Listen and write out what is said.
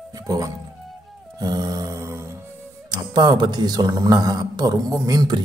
போவாங்க. அப்பாவை பற்றி சொல்லணும்னா அப்பா ரொம்ப மீன் பிரியம்.